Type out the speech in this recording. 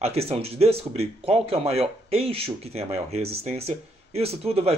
A questão de descobrir qual que é o maior eixo que tem a maior resistência. Isso tudo vai